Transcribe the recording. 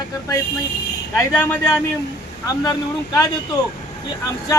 करता येत नाही? कायद्यामध्ये आम्ही आमदार निवडून का देतो की आमच्या